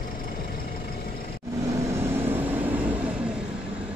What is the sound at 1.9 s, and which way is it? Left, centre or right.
Vehicle, centre.